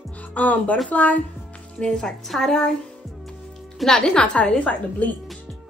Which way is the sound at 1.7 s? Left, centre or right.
Centre.